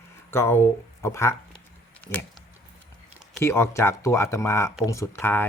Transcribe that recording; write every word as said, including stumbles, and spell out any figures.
ก็เอาเอาพระ เนี่ย ที่ออกจากตัวอาตมาองค์สุดท้าย